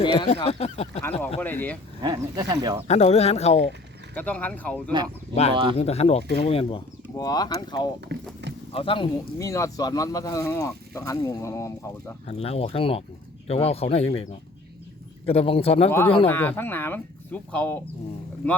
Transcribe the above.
แม่นครับ หันออกบ่ได้เด้ ฮะ ก็ซั่นเดียว หันออกหรือหันเข้า ก็ต้องหันเข้าตัวเนาะ บ้าจริง ต้องหันออกตัวเนาะ บ่แม่นบ่ บ่ หันเข้า เอาทั้งหู มีน็อตสอดน็อตมาทางข้างนอก ต้องหันงูมามอมเข้าซะ หันหลังออกทางนอก แต่ว่าเข้าในจังได๋เนาะ ก็ต้องบังสอดน็อตก็อยู่ข้างนอก บ่ เอาหน้า ทั้งหน้ามันซุบเข้า น็อ